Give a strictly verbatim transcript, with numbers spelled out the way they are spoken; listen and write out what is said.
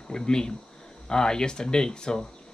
With me uh, yesterday. So.